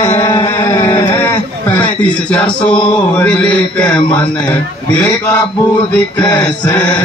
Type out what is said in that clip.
35 400 लेके मन बेकाबू दिखे से।